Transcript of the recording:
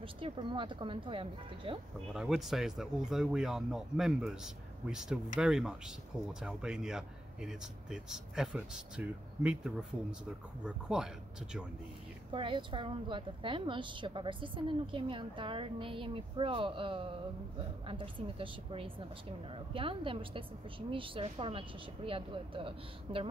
Vështirë për mua të komentoja mbi këtë gjë. But what I would say is that although we are not members, we still very much support Albania in its efforts to meet the reforms that are required to join the EU. Por ajo çfarë unë dua të them është që pavarësisht se ne nuk jemi antar, ne jemi pro antarësimit të Shqipërisë në Bashkimin Evropian dhe mbështesim fuqimisht reformat që Shqipëria duhet të ndërmarrë.